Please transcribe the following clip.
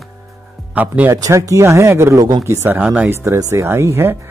आपने अच्छा किया है अगर लोगों की सराहना इस तरह से आई है।